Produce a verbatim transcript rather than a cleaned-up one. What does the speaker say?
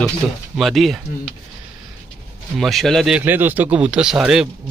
दोस्तों, मादी है। माशाल्लाह, देख लें दोस्तों, कबूतर सारे।